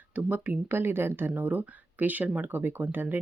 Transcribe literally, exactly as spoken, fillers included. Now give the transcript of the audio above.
ತುಂಬ ಪಿಂಪಲ್ ಇದೆ ಅಂತ ಅನ್ನೋರು ಫೇಶಿಯಲ್ ಮಾಡ್ಕೋಬೇಕು ಅಂತಂದರೆ.